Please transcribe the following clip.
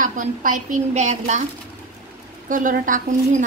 आपण piping बॅगला colour टाकून घेणार.